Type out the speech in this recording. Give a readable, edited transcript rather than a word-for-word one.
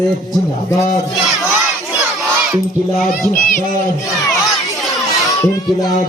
জিন্দাবাদ, ইনকিলাব জিন্দাবাদ, ইনকিলাব।